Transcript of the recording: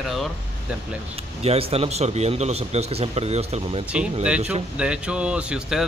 Generador de empleos. ¿Ya están absorbiendo los empleos que se han perdido hasta el momento? Sí, de hecho, si usted